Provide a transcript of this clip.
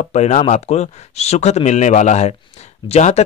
परिणाम आपको सुखद मिलने वाला है। जहां तक।